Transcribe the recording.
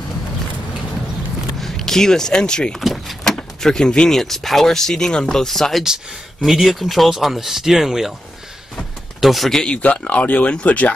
Keyless entry for convenience, power seating on both sides, media controls on the steering wheel. Don't forget you've got an audio input jack.